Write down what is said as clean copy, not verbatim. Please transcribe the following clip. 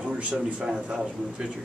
175,000, 150.